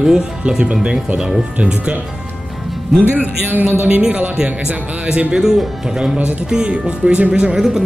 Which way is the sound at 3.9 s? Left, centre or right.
Right.